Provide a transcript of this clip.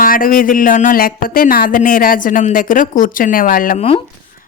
మాడవీధుల్లోనో లేకపోతే నాదనీరాజనం దగ్గర కూర్చునే వాళ్ళము.